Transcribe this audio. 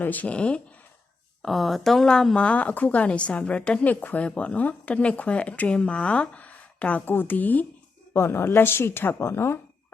လို့ရှိရင်အော်3လမှာအခုကနေစပြီးတော့တစ်နှစ်ခွဲပေါ့နော်တစ်နှစ်ခွဲအတွင်းမှာဒါကိုဒီပေါ့နော်လက်ရှိထပ်ပေါ့နော်။